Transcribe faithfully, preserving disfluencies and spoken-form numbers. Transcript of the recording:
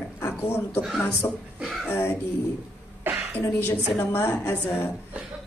Aku untuk masuk uh, di Indonesian cinema as a.